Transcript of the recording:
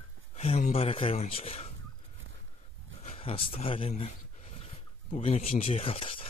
Mübarek hayvancık. Hasta halinden bugün ikinciye kaldırdı.